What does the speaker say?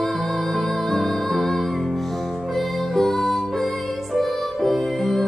I will always love you.